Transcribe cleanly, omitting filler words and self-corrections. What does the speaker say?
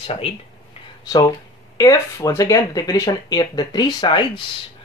Side. So if, once again, the definition, if the three sides